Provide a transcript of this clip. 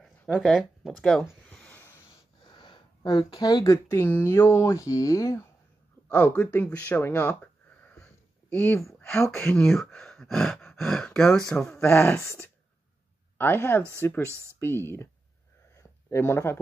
Okay, let's go. Okay, good thing you're here. Oh, good thing for showing up. Eve, how can you go so fast? I have super speed. And what if I